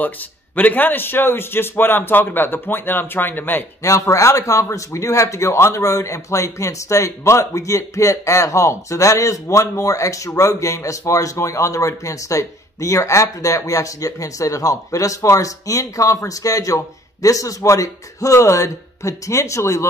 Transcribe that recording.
Looks. But it kind of shows just what I'm talking about, the point that I'm trying to make. Now, for out of conference, we do have to go on the road and play Penn State, but we get Pitt at home. So that is one more extra road game as far as going on the road to Penn State. The year after that, we actually get Penn State at home. But as far as in-conference schedule, this is what it could potentially look